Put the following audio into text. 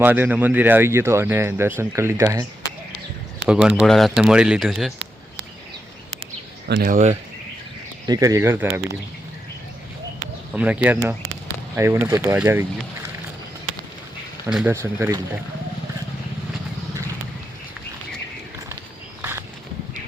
મહાદેવના મંદિરે આવી ગયો તો અને દર્શન કરી લીધા છે. ભગવાન ભોળાનાથને મળી લીધો છે અને હવે નીકળીએ ઘર તારા. બીજું હમણાં ક્યારનો આવ્યો નતો તો આજ આવી ગયો અને દર્શન કરી લીધા.